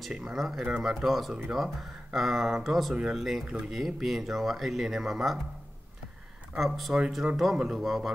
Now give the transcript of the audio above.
ချိန်မှာနော်အဲ့တော့ဒီမှာ dot ဆိုပြီးတော့ dot ဆိုပြီးတော့ link လို့ရေးပြီးရင်ကျွန်တော်ကအဲ့ link ထဲမှာမှ oh sorry ကျွန်တော် dot မလိုပါဘူး။